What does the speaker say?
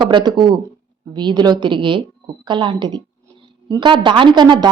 బ్రతుకు వీధిలో తిరిగే కుక్క లాంటిది. ఇంకా దానికన్నా.